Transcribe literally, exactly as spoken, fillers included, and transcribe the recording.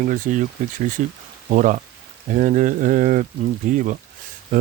것이 육백칠십오라. And 비버.